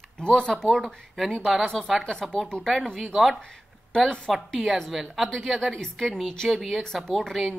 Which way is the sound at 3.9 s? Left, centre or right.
Centre.